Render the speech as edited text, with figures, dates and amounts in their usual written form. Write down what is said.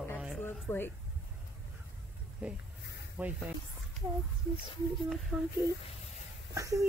Absolutely. See? What do you think? That's a sweet little monkey.